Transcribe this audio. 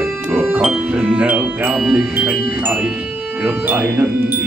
Nur kotzen erbärmlichen Scheiß wirft einem die